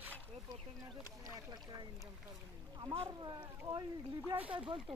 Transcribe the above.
প্রত্যেক মাসে 1 লাখ টাকা ইনকাম সর্বনিম্ন। আমার ওই লিবিয়ায় তাই বলতো।